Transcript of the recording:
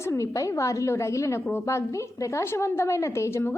వారిలో రగిలిన కోపాగ్ని ప్రకాశవంతమైన తేజముగా.